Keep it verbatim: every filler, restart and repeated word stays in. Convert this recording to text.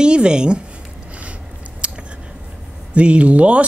Leaving the loss.